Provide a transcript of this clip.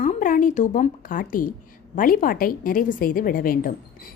சாம்பிராணி தூபம் காட்டி வழிபாட்டை நிறைவு செய்து விட வேண்டும்.